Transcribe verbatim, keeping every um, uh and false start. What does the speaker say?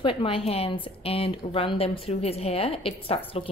Wet my hands and run them through his hair, it starts looking